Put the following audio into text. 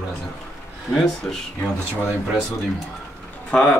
Rezervu. Misliš? I onda ćemo da im presudimo. Pa,